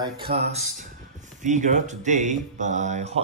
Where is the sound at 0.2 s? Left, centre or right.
Right.